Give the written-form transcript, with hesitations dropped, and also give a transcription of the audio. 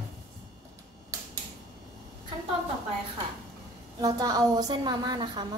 ขั้นตอนต่อไปค่ะ เราจะเอาเส้นมาม่านะคะมา